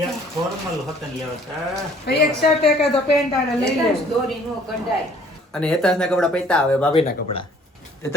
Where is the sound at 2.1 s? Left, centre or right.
Left.